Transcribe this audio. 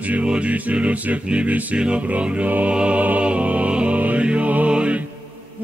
Путеводителю всех небеси направляяй.